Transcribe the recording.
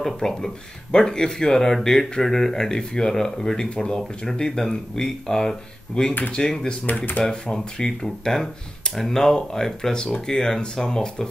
A problem. But if you are a day trader and if you are waiting for the opportunity, then we are going to change this multiplier from 3 to 10. And now I press OK, and some of the